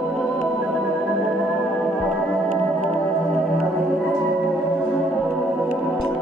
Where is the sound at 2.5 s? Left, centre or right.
Right.